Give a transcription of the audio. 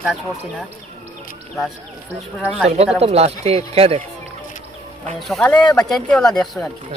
Search করছি না। লাশ পুলিশ প্রশাসন আইলে তারা সর্বপ্রথম লাশটি কে দেখছে? মানে সকালে বাচ্চা ওলা দেখছো আর কি।